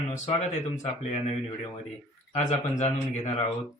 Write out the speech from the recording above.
स्वागत आहे तुमचं आपल्या या नवीन व्हिडिओमध्ये. आज आपण जाणून घेणार आहोत.